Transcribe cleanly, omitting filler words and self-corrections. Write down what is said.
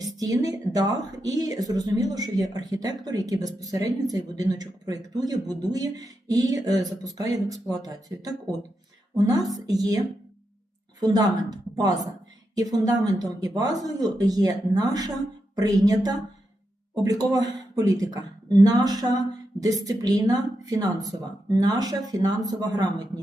Стіни, дах, і зрозуміло, що є архітектор, який безпосередньо цей будиночок проєктує, будує і запускає в експлуатацію. Так от, у нас є фундамент, база. І фундаментом і базою є наша прийнята облікова політика, наша дисципліна фінансова, наша фінансова грамотність.